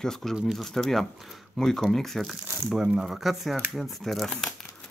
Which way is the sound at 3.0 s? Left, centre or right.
Centre.